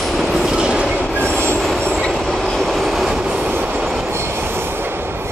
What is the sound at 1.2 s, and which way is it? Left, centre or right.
Train, right.